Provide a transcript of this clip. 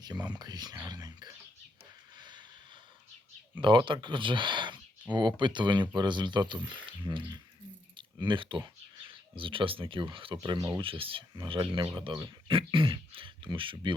І мамка їхня гарненька. Да, отак отже, по опитуванню, по результату ніхто з учасників, хто приймав участь, на жаль, не вгадали. Тому що біла.